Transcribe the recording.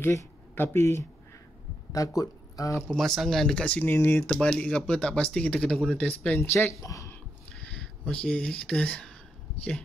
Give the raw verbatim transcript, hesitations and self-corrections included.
Okey, tapi takut uh, pemasangan dekat sini ni terbalik ke apa, tak pasti, kita kena guna test pen check. Okey, kita okey.